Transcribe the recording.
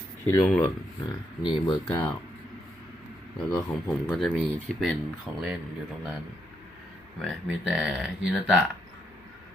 ที่ร่วงหล่นนะนี่เบอร์9แล้วก็ของผมก็จะมีที่เป็นของเล่นอยู่ตรงนั้น เห็นไหมมีแต่ฮินาตะ